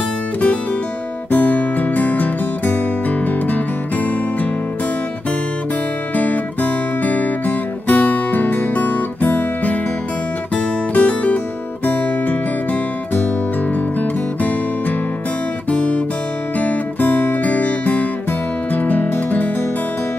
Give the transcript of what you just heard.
(no speech)